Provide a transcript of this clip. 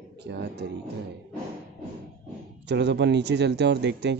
क्या तरीका है। चलो तो अपन नीचे चलते हैं और देखते हैं।